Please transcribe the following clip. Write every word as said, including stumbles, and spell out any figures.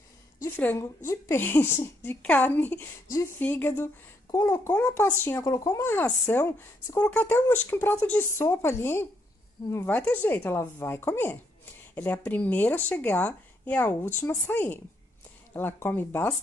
De frango, de peixe, de carne, de fígado. Colocou uma pastinha, colocou uma ração, se colocar até um, acho que um prato de sopa ali, não vai ter jeito, ela vai comer. Ela é a primeira a chegar e a última a sair. Ela come bastante.